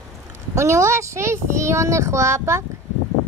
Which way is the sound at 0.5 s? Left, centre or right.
Right.